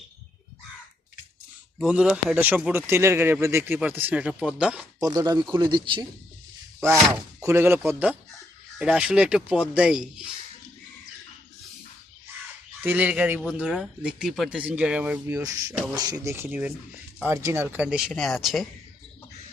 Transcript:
বন্ধুরা, এটা সম্পূর্ণ তেলের গাড়ি, আপনি দেখতেই পারতেছেন। এটা পর্দা, পর্দাটা আমি খুলে দিচ্ছি। ওয়াও, খুলে গেল পর্দা। এটা আসলে একটা পর্দাই, তেলের গাড়ি। বন্ধুরা, দেখতেই পারতেছেন, যারা আমার ভিউয়ার্স অবশ্যই দেখে নেবেন, অরিজিনাল কন্ডিশনে আছে।